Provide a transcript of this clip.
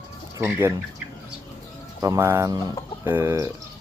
ช่วงเย็น ประมาณ